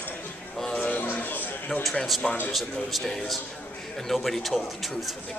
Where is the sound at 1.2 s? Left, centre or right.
Left.